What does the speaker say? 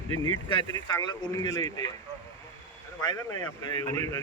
म्हणजे नीट काहीतरी चांगलं करून गेलं इथे, अरे फायदा नाही आपल्या एवढे.